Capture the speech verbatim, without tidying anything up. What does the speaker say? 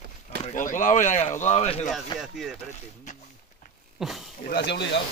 Cuando tú la ves, cuando tú la ves, Así, así, así, de frente. Es así obligado.